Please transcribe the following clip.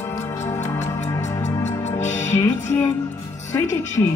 时间随着指。